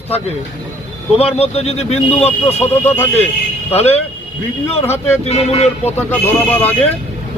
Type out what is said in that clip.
থাকে, তোমার মধ্যে যদি বিন্দুমাত্র সততা থাকে, তাহলে বিডিওর হাতে তৃণমূলের পতাকা ধরাবার আগে।